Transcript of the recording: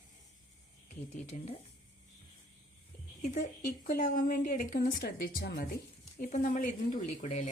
കയറ്റിയിട്ടുണ്ട്. ഇത് ഈക്വൽ ആവാൻ വേണ്ടി ഇടയ്ക്കൊന്ന് ശ്രദ്ധിച്ചാൽ മതി. ഇപ്പം നമ്മൾ ഇതിന്റെ ഉള്ളിൽ കൂടെയല്ലേ.